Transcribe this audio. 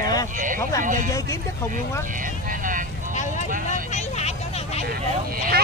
Không làm dây dây kiếm chắc khùng luôn á. Trời ơi, lên thấy thả chỗ nào thả.